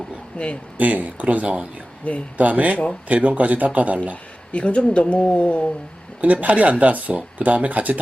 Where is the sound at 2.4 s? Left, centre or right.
Right.